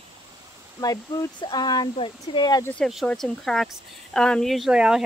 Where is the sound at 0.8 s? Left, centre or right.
Centre.